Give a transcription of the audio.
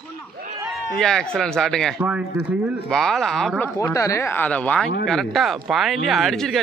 Excellence ஆட்டுங்க. பால் ஆப்பில் போட்டாரு, அதை வாங்கி கரெக்டாக பாயிண்ட்லேயே அடிச்சிருக்காரு.